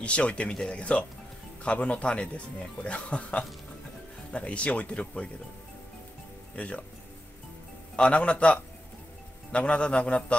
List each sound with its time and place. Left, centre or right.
0.0 s speech: centre
6.5 s speech: centre
7.9 s a man's voice: centre